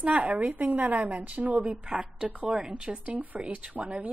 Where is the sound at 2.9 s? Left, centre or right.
Right.